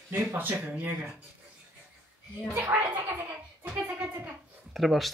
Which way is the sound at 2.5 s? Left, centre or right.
Right.